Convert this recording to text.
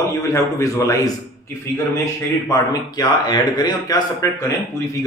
You will have to visualize कि figure में shaded part में क्या ऐड करें और क्या सब्ट्रैक्ट करें पूरी फिगर।